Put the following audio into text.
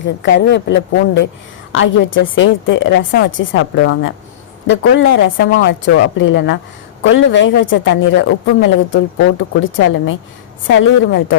கருவேப்பிலை, பூண்டு ஆகியவற்றை சேர்த்து ரசம் வச்சு சாப்பிடுவாங்க. இந்த கொள்ளை ரசமாக வச்சோ அப்படி இல்லைன்னா கொள்ளு வேக வச்ச தண்ணீரை உப்பு மிளகுத்தூள் போட்டு குடித்தாலுமே சளி இருமல்.